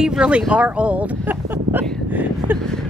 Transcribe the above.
We really are old.